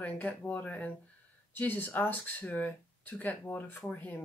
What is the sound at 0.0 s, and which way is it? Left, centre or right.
Speech, left.